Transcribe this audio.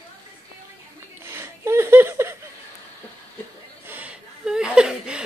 How do you do?